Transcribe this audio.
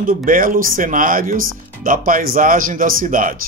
Belos cenários da paisagem da cidade.